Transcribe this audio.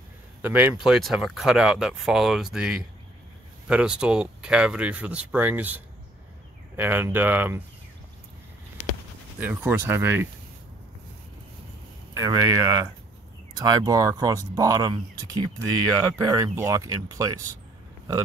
The main plates have a cutout that follows the pedestal cavity for the springs, and they of course have a tie bar across the bottom to keep the bearing block in place. Now the